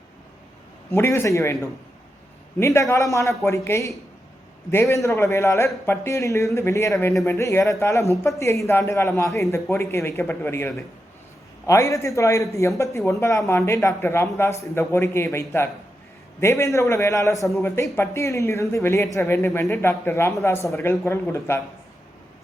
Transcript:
முடிவு செய்ய வேண்டும். நீண்ட காலமான கோரிக்கை, தேவேந்திரகுல வேளாளர் பட்டியலிலிருந்து வெளியேற வேண்டும் என்று ஏறத்தாழ 35 ஆண்டு காலமாக இந்த கோரிக்கை வைக்கப்பட்டு வருகிறது. 1989ஆம் ஆண்டே டாக்டர் ராமதாஸ் இந்த கோரிக்கையை வைத்தார். தேவேந்திரகுல வேளாளர் சமூகத்தை பட்டியலில் இருந்து வெளியேற்ற வேண்டும் என்று டாக்டர் ராமதாஸ் அவர்கள் குரல் கொடுத்தார்.